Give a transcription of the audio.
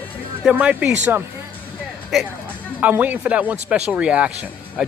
There might be some. I'm waiting for that one special reaction.